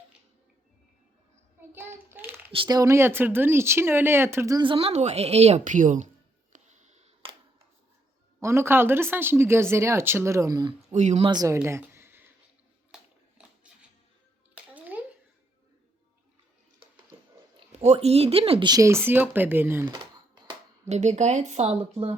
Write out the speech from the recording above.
İşte onu yatırdığın için öyle yatırdığın zaman o e yapıyor. Onu kaldırırsan şimdi gözleri açılır onun. Uyumaz öyle. O iyi değil mi? Bir şeysi yok bebeğinin. Bebe gayet sağlıklı.